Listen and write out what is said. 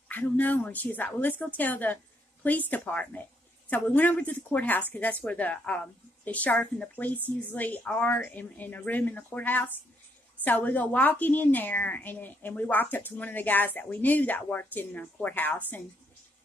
I don't know. And she's like, well, let's go tell the police department. So we went over to the courthouse because that's where the sheriff and the police usually are in a room in the courthouse. So we go walking in there, and we walked up to one of the guys that we knew that worked in the courthouse, and